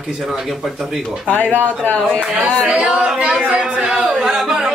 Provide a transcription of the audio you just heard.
Que hicieron aquí en Puerto Rico. Ahí va otra vez. Para.